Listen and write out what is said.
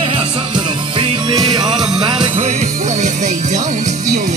Have something that'll feed me automatically? Well, if they don't, you'll